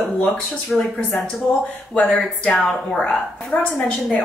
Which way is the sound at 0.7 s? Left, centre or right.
Centre.